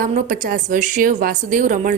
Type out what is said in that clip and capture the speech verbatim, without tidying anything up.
ગામનો પચાસ વર્ષીય વાસુદેવ રમણ.